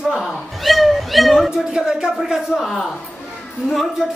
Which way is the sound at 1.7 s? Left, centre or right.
Centre.